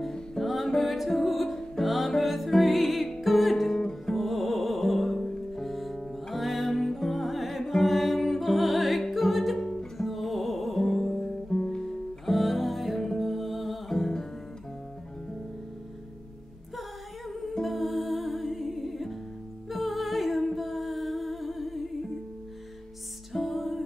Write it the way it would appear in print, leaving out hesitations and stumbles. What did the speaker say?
Number two, number three, good Lord. By and by, by and by, good Lord. By and by, by and by, by and by. Star.